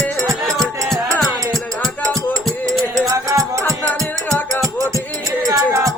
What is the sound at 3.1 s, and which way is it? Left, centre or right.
Music, right.